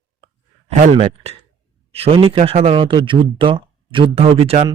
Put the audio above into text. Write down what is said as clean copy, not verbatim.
Helmet. সৈনিকরা সাধারণত যুদ্ধ অভিযান।